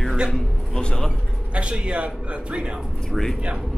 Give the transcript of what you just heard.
Here in Mozilla? Actually, 3 now. 3? Yeah.